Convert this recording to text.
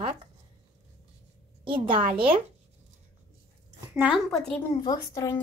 Так. І далі нам потрібен двохсторонній.